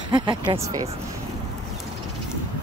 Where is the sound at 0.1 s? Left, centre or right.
Centre.